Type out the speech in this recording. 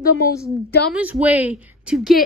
The most dumbest way to get